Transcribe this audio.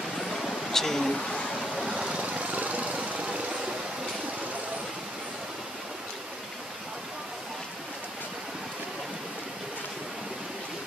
Chi.